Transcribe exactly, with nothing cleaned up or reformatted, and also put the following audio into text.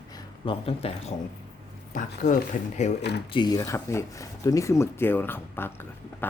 ลองตั้งแต่ของ Parker Pentel เอ็ม จี นะครับนี่ตัวนี้คือหมึกเจลของ Parker.